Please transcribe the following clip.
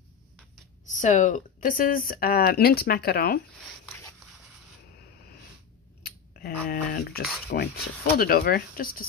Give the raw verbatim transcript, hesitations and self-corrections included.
So this is uh, mint macaron. And we're just going to fold it over just to